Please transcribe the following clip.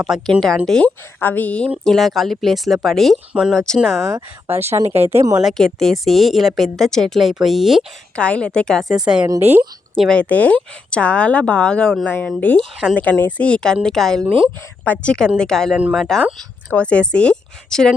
పక్కింటి ఆంటీ. అవి ఇలా ఖాళీ ప్లేస్లో పడి మొన్న వచ్చిన వర్షానికైతే మొలకెత్తేసి ఇలా పెద్ద చెట్లు అయిపోయి కాయలు అయితే కాసేసాయండి. ఇవైతే చాలా బాగా ఉన్నాయండి. అందుకనేసి ఈ కందికాయల్ని, పచ్చి కందికాయలు అనమాట, కోసేసి చూడండి.